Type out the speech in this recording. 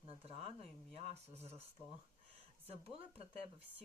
Над раною м'ясо зросло. Забули про тебе всі.